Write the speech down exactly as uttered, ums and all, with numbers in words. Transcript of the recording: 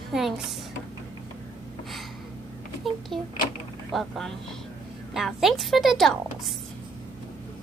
Thanks. Thank you. Welcome. Now, thanks for the dolls.